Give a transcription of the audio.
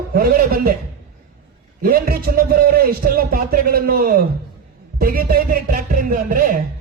ಹೊರಗಡೆ ಬಂದೆ. ಏನ್ರಿ ಚುನ್ನಪ್ಪರವರೇ, ಇಷ್ಟೆಲ್ಲ ಪಾತ್ರೆಗಳನ್ನು ತೆಗಿತಾ ಇದ್ರಿ ಟ್ರ್ಯಾಕ್ಟರ್ ಇಂದ ಅಂದ್ರೆ?